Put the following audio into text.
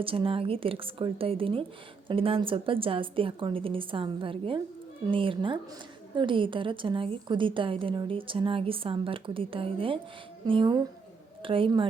ಚೆನ್ನಾಗಿ ತಿರುಗಿಸ್ಕೊಳ್ತಾ ಇದ್ದೀನಿ. ನೋಡಿ, ನಾನು ಸ್ವಲ್ಪ ಜಾಸ್ತಿ ಹಾಕ್ಕೊಂಡಿದ್ದೀನಿ ಸಾಂಬಾರಿಗೆ ನೀರನ್ನ. ನೋಡಿ, ಈ ಥರ ಚೆನ್ನಾಗಿ ಕುದೀತಾ ಇದೆ. ನೋಡಿ, ಚೆನ್ನಾಗಿ ಸಾಂಬಾರು ಕುದೀತಾ ಇದೆ. ನೀವು ಟ್ರೈ ಮಾಡಿ.